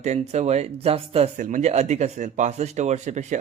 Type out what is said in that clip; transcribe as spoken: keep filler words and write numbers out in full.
त्यांचं वय जास्त असेल, म्हणजे अधिक असेल, पासष्ट वर्षापेक्षा.